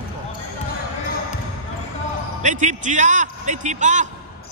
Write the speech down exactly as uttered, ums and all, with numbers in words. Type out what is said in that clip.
你貼住啊！你貼啊！